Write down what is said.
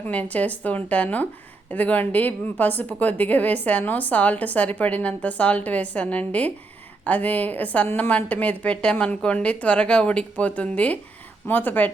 నేను చేస్తూ ఉంటాను. ఇదిగోండి, పసుపు కొద్దిగా వేసాను, సాల్ట్ సరిపడినంత సాల్ట్ వేసానండి. అది సన్న మంట మీద పెట్టామనుకోండి త్వరగా ఉడికిపోతుంది. మూత.